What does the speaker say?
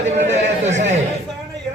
முன்னேற்ற.